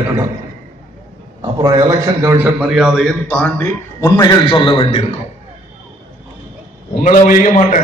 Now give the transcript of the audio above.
அப்புறம் election commission மரியாதையும் தாண்டி உண்மைகள் சொல்ல வேண்டியிருக்கும். உங்களை வைக்க மாட்டேன்.